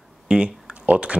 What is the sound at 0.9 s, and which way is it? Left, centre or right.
Speech, right.